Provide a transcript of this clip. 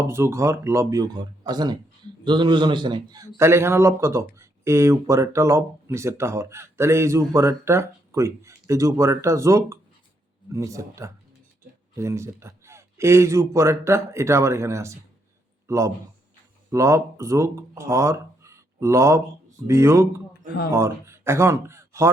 যোগ হর, লব বিয়োগ হর আছে না? যোজন বিয়োজন হয়েছে নাই? তাহলে এখানে লব কত? এই উপরেরটা লব, নিচেরটা হর। তাহলে এই যে উপরেরটা কই? এই যে উপরেরটা যোগ নিচেরটা, এই যে নিচেরটা, এই যে উপরেরটা, এটা আবার এখানে আছে লব, লব যোগ হর, লব বিয়োগ হর। এখন হর।